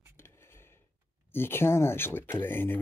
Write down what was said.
You can actually put it anywhere.